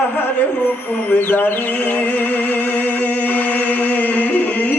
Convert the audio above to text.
হুকুম জারি।